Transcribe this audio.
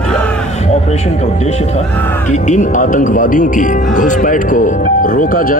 दिया। ऑपरेशन का उद्देश्य था कि इन आतंकवादियों की घुसपैठ को रोका जाए।